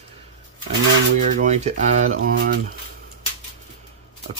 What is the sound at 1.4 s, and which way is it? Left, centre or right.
Speech, centre.